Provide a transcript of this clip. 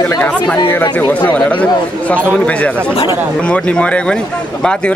यसलाई घाँस पानी यसलाई चाहिँ होस् न भनेर चाहिँ सस्तो पनि बेचिरहेको छ। मोर्नी मरेको पनि बाँच्ने।